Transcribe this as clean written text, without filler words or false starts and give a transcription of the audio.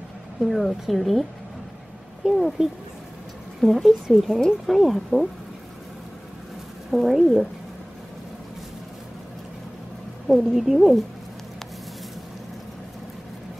You little cutie. Hey, little piggies. Hi, sweetheart. Hi, Apple. How are you? What are you doing?